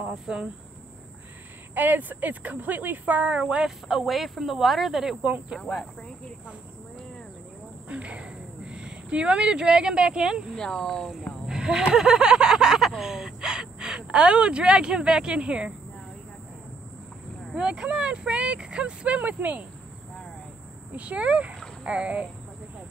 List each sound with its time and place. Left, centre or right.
0.1 s insect: centre
1.8 s speech: right; by 3.7 s centre
3.9 s speech: centre
5.5 s speech: left
7.9 s speech: right
10.5 s speech: centre
11.4 s a sound: centre
17.6 s speech: centre
20.9 s speech: right